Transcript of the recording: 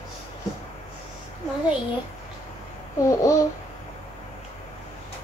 Masa iya?